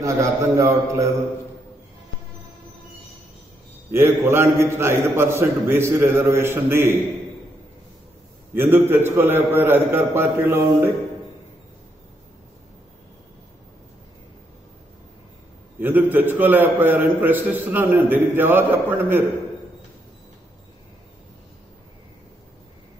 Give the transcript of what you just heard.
నాకు అర్థం కావట్లేదు. ఏ కులానికి ఇచ్చిన 5% బీసీ రిజర్వేషన్ని ఎందుకు తెచ్చుకోలేకపోయారు అధికార పార్టీలో ఉండి? ఎందుకు తెచ్చుకోలేకపోయారని ప్రశ్నిస్తున్నాను నేను. దీనికి జవాబు చెప్పండి మీరు.